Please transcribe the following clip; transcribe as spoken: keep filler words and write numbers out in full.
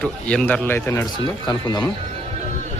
ఏం ధరలు అయితే నడుస్తుందో కనుక్కుందాము.